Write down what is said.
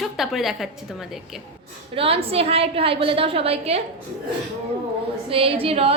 তারপরে দেখাচ্ছি তোমাদেরকে। রন, সে হাই, একটু হাই বলে দাও সবাইকে। তো এই যে রন।